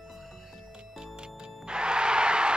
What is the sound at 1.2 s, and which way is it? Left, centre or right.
Music, right.